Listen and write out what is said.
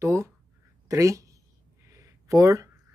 2, 3, 4.